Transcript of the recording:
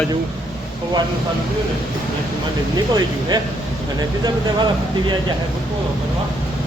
બાજુ સવારનું ચાલુ થયું ને ત્યાંથી માંડી નીકળી ગયું છે અને બીજા બધા વાળા ફરતી વ્યા ગયા છે બપોરો કરવા.